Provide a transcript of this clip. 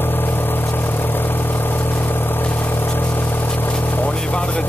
On est vendredi.